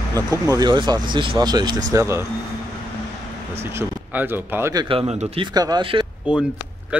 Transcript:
Dann gucken wir, wie einfach das ist. Wahrscheinlich das der da. Das sieht schon. Also parken kann man in der Tiefgarage und ganz